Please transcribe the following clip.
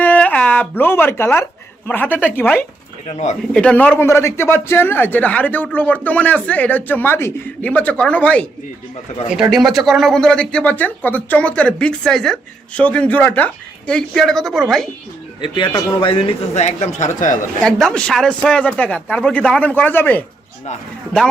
ব্লোবার colour. আমার হাতেরটা কি ভাই? এটা নর। এটা নর বন্ধুরা দেখতে পাচ্ছেন, আর যেটা হাড়িতে উঠলো বর্তমানে আছে এটা হচ্ছে মাদি। ডিম বাচ্চা করানো ভাই? জি, ডিম বাচ্চা করা। এটা ডিম বাচ্চা করানো বন্ধুরা দেখতে পাচ্ছেন, কত চমৎকার বিগ সাইজের শৌখিন জোড়াটা। এই পেয়ারটা কত বড় ভাই? এই পেয়ারটা কোনো বাইরে নিতে চায় একদম 6500 টাকা। একদম 6500 টাকা। তারপর কি দামাদামি করা যাবে? না। দাম।